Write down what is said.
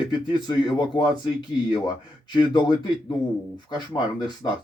Репетицію евакуації Києва. Чи долетить, ну, в кошмарних снах.